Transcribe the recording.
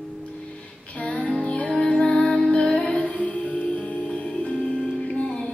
Can you remember the evening?